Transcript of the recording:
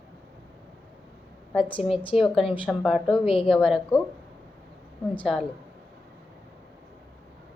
పచ్చిమిర్చి ఒక నిమిషం పాటు వేగే వరకు ఉంచాలి.